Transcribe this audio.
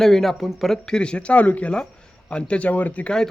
नवीन आपण परत फिरशे चालू केला आणि त्याच्यावरती काय.